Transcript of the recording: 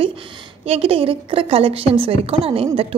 என்கிட்ட இருக்கிற கலெக்ஷன்ஸ் வரைக்கும் நான் இந்த 2.